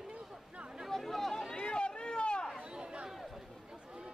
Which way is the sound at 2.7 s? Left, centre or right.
Right.